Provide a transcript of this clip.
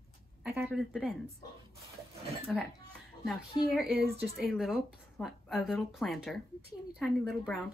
I got it at the bins. Okay, now here is just a little planter, teeny tiny little brown